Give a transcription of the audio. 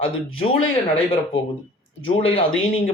அது ஜூலையில் நடைபெற போகுது. ஜூலையில் அதையும் நீங்கள்.